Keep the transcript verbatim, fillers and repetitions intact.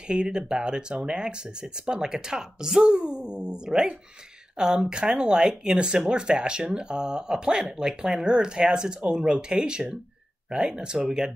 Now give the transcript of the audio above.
About its own axis. It spun like a top, right? Um, kind of like, in a similar fashion, uh, a planet. Like planet Earth has its own rotation, right? That's why we got